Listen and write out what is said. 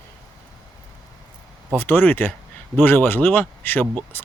Повторюйте, дуже важливо, щоб